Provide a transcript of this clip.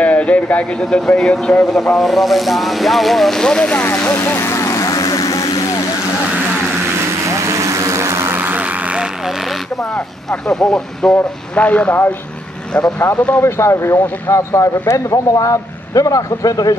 Even kijken, is het de 72 van Robin Daan? Ja hoor, Robin Daan. Renkema achtervolgd door Nijenhuis. En wat gaat het alweer stuiven, jongens? Het gaat stuiven. Ben van der Laan, nummer 28 is.